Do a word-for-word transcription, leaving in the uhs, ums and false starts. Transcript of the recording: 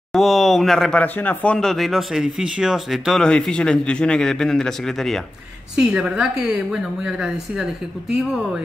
Hubo una reparación a fondo de los edificios, de todos los edificios de las instituciones que dependen de la Secretaría. Sí, la verdad que, bueno, muy agradecida al Ejecutivo.